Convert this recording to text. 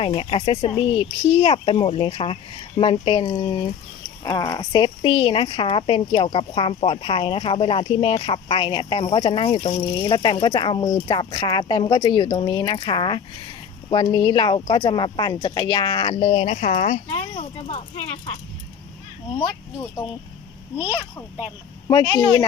เนี่ย accessory เพียบไปหมดเลยค่ะ มันเป็น safety นะคะเป็นเกี่ยวกับความปลอดภัยนะคะ เวลาที่แม่ขับไปเนี่ย แตมก็จะนั่งอยู่ตรงนี้ แล้วแตมก็จะเอามือจับขาแตมก็จะอยู่ตรงนี้นะคะ วันนี้เราก็จะมาปั่นจักรยานเลยนะคะ แล้วหนูจะบอกให้นะคะ มดอยู่ตรงเนี้ยของแตมอะ เมื่อกี้นะ